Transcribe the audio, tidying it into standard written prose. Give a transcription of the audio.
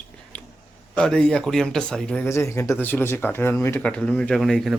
আর এই অ্যাকোরিয়ামটা সাইড হয়ে গেছে। এখানটাতে ছিল সে কাঠের আলমারিটা, কাঠের আলমারিটা এখন এইখানে।